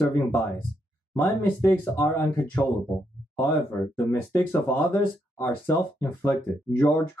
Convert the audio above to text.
Serving bias. My mistakes are uncontrollable. However, the mistakes of others are self-inflicted. George.